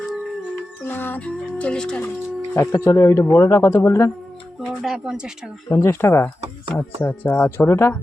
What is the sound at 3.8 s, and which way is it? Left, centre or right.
Speech, left.